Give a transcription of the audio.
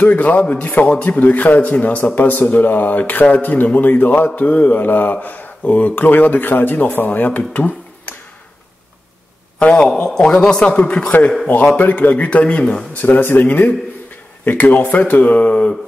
2 grammes de différents types de créatine. Ça passe de la créatine monohydrate au chlorhydrate de créatine, enfin, il y a un peu de tout. Alors, en regardant ça un peu plus près, on rappelle que la glutamine, c'est un acide aminé, et que en fait,